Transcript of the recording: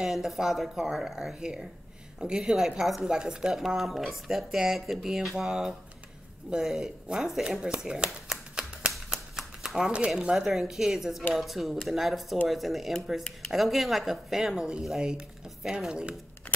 And the Father card are here. I'm getting like possibly like a stepmom or a stepdad could be involved. But why is the Empress here? Oh, I'm getting mother and kids as well too, with the Knight of Swords and the Empress. Like I'm getting like a family, like a family.